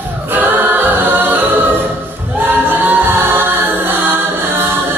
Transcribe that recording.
Oh, la la la la.